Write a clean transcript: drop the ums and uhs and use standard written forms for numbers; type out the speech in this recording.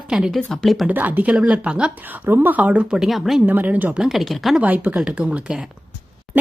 Candidates apply பண்ணுறது அதிக அளவில் இருப்பாங்க. ரொம்ப ஹார்ட் ஒர்க் போட்டிங்க அப்படின்னா இந்த மாதிரியான ஜாப்லாம் கிடைக்கிறதுக்கான வாய்ப்புகள் இருக்குது உங்களுக்கு.